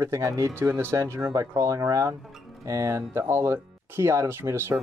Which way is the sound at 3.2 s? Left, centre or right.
Right.